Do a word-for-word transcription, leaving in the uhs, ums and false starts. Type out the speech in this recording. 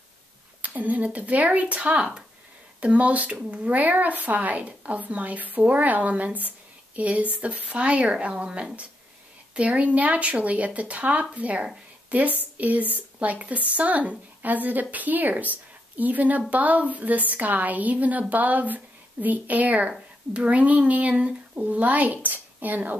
And then at the very top, the most rarefied of my four elements is the fire element. Very naturally at the top there, this is like the sun as it appears, even above the sky, even above the air, bringing in light and